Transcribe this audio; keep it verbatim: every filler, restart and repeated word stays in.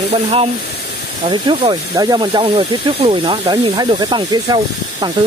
Bên hông ở phía trước rồi, để cho mình cho mọi người phía trước lùi nữa để nhìn thấy được cái tầng phía sau, tầng thứ.